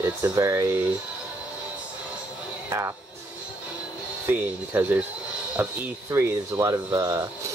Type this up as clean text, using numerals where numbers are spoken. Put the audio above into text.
It's a very apt theme because there's of E3. There's a lot of